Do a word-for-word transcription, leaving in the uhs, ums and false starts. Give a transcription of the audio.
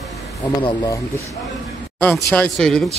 Aman Allah'ım dur. Ah, çay söyledim.